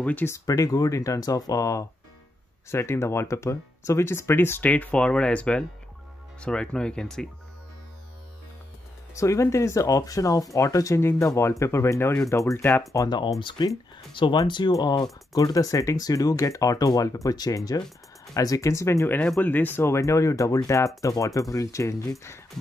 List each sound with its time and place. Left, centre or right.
0.5 s speech: left
2.7 s speech: left
4.6 s speech: centre
9.1 s speech: left
11.0 s speech: left
12.2 s speech: left
12.9 s speech: left
14.3 s speech: left
15.3 s speech: left
19.4 s speech: left
20.0 s speech: left